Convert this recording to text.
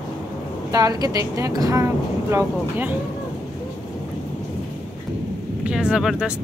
डाल के देखते हैं कहाँ ब्लॉक हो गया। क्या ज़बरदस्त।